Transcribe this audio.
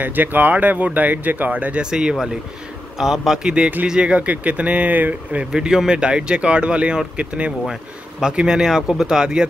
Jaccard है वो diet Jaccard है, जैसे ये वाले। आप बाकी देख लीजिएगा कि कितने वीडियो में डाइट जैकार्ड वाले हैं और कितने वो हैं। बाकी मैंने आपको बता दिया।